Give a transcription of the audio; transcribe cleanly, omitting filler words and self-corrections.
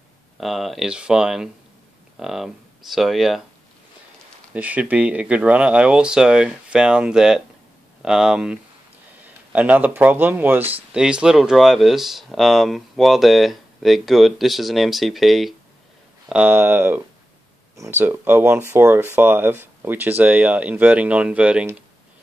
is fine. So yeah, this should be a good runner. I also found that another problem was these little drivers, while they're good, this is an MCP, it's a 1405, which is a inverting, non-inverting.